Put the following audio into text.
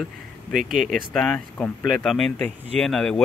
De que está completamente llena de huevos.